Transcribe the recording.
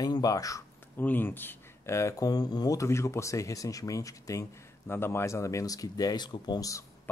Aí embaixo, um link com um outro vídeo que eu postei recentemente que tem nada mais nada menos que 10 cupons.